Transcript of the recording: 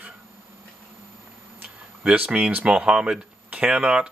This means Mohammed cannot